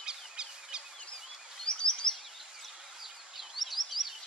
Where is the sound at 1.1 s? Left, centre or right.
Left.